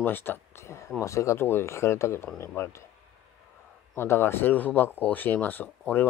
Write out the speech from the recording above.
ましたって。まあ、生活とこで聞かれたけどね、バレて。まあ、だからセルフバックを教えます。俺は。